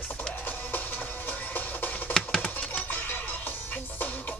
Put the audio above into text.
한순간.